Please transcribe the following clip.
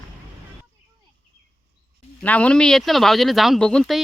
ना म्हणून मी येतो ना भाऊजीला जाऊन बघून तर.